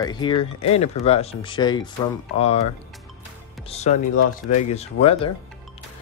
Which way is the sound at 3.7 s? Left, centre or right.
Left.